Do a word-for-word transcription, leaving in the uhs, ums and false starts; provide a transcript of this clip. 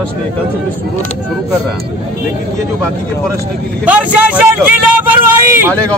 प्रश्न है, कल से शुरू शुरू कर रहा है, लेकिन ये जो बाकी के प्रश्न के लिए प्रशासन की लापरवाही। मालेगांव।